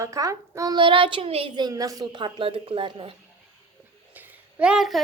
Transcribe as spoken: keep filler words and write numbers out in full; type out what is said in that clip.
Onları açın ve izleyin nasıl patladıklarını. Ve arkadaşlar.